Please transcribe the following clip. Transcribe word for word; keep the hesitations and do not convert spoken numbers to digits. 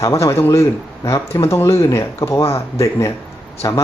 ถามว่าทำไมต้องลื่นนะครับ ที่มันต้องลื่นเนี่ยก็เพราะว่าเด็กเนี่ยสามารถ